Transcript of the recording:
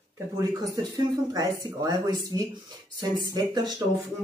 Der Pulli kostet 35 Euro, ist wie so ein Sweaterstoff.